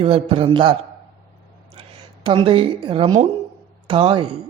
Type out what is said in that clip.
இவர் பிறந்தார். தந்தை ரமோன், தாய்